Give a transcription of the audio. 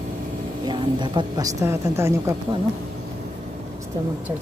Yan, dapat basta tandaan nyo kapwa, no? Basta mag-charge.